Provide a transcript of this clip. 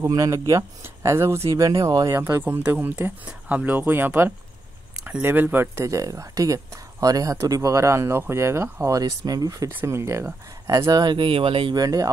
घूमने लग गया। ऐसा कुछ इवेंट है और यहाँ पर घूमते घूमते आप लोगों को यहाँ पर लेवल बढ़ते जाएगा, ठीक है। और ये हथौड़ी वगैरह अनलॉक हो जाएगा और इसमें भी फिर से मिल जाएगा। ऐसा करके ये वाला इवेंट है।